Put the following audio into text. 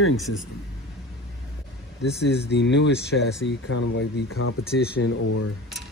Steering system. This is the newest chassis, kind of like the competition or